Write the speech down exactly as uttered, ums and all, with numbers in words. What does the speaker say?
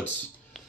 It's